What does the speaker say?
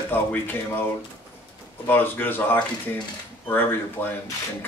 I thought we came out about as good as a hockey team wherever you're playing can.